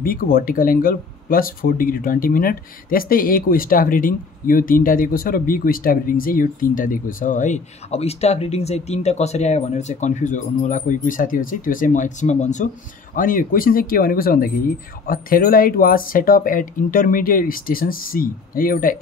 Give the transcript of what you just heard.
बीको vertical angle plus 4 degree 20 minute। त्यस्तै ए को staff reading यो तिनवटा दिएको छ र बीको स्टाफ रिडिङ चाहिँ यो तिनवटा दिएको छ है। अब स्टाफ रिडिङ चाहिँ तिनवटा कसरी आयो भनेर चाहिँ कन्फ्युज हुनु होला कोही कोही साथीहरू चाहिँ, त्यो चाहिँ म एकछिनमा भन्छु। अनि यो क्वेसन चाहिँ के भनेको छ भन्दाखेरि, a theodolite was set up at intermediate station C है, एउटा।